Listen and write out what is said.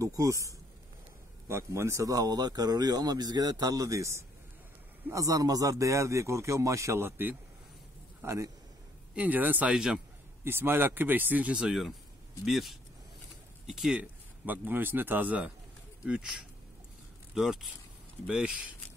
9. Bak Manisa'da havalar kararıyor ama biz gene tarladayız. Nazar mazar değer diye korkuyorum, maşallah diyeyim. Hani inceden sayacağım. İsmail Hakkı Bey, sizin için sayıyorum. 1, 2, bak bu mevsimde taze. 3, 4, 5,